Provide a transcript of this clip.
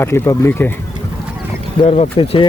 આટલી પબ્લિક છે દર વખતે છે.